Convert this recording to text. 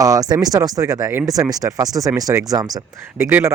Semester వస్తుంది కదా, end semester, first semester exams డిగ్రీలో.